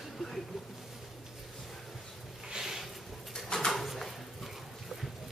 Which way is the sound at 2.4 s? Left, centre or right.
Right.